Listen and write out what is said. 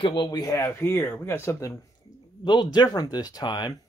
Look at what we have here. We got something a little different this time.